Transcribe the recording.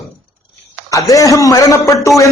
അദ്ദേഹം മരണപ്പെട്ടു.